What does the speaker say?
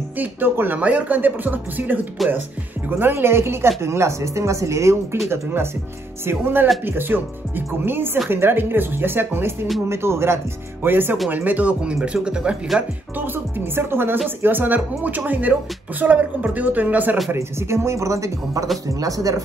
TikTok con la mayor cantidad de personas posibles que tú puedas. Y cuando alguien le dé clic a tu enlace, este enlace le dé un clic a tu enlace, se una a la aplicación y comience a generar ingresos, ya sea con este mismo método gratis o ya sea con el método con inversión que te acabo de explicar, tú vas a optimizar tus ganancias y vas a ganar mucho más dinero por solo haber compartido tu enlace de referencia. Así que es muy importante que compartas tu enlace de referencia.